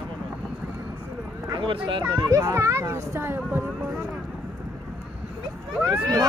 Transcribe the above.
அங்க ஒரு ஸ்டார் மாதிரி.